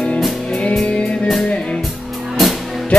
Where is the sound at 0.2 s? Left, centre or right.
Centre.